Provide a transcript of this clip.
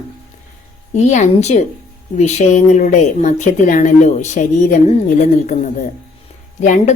ഈ 5 വിഷയങ്ങളുടെ മധ്യത്തിലാണല്ലോ ശരീരം നിലനിൽക്കുന്നത്. രണ്ട്.